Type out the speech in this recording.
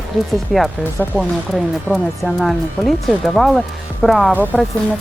35 закону України про національну поліцію давали право працівникам.